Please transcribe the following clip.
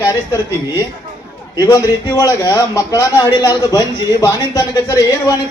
ಆರಿಸ್ತರ್ತೀವಿ. ಈಗ ಒಂದ್ ರೀತಿ ಒಳಗ ಮಕ್ಕಳನ್ನ ಹಡಿಲಾರ್ದ ಬಂಜಿ ಬಾನಿನ್ ತನಕ ಏನ್ ಬಾನಿನ್.